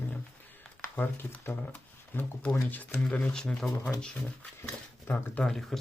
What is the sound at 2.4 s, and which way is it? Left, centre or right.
Speech, left.